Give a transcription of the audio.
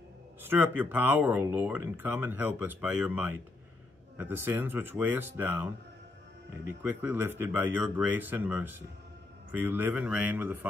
Stir up your power, O Lord, and come and help us by your might, that the sins which weigh us down may be quickly lifted by your grace and mercy. For you live and reign with the